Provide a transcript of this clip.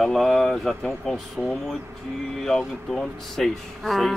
Ela já tem um consumo de algo em torno de 6.